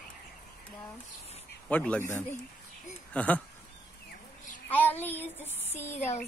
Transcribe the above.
No. What do you like then? I only used to see those.